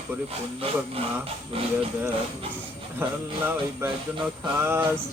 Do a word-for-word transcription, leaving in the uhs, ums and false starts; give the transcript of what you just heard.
পরিপূর্ণভাবে মাফ করিয়া দেন আল্লাহ। ওই ভাইয়ের জন্য খাস।